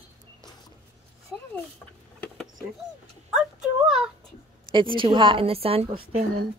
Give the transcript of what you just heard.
It's too hot in the sun. We're standing.